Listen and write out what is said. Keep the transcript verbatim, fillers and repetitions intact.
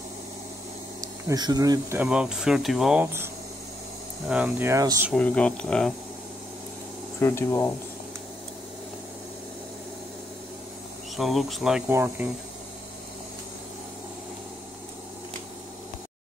We should read about thirty volts, and yes, we've got uh, thirty volts. So looks like working.